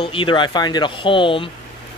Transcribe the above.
Either I find it a home.